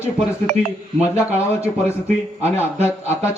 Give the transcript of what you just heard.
परिस्थिती, मधल्या काळावरची परिस्थिती आणि आताची.